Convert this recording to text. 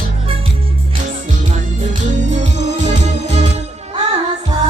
가슴만 두근두근.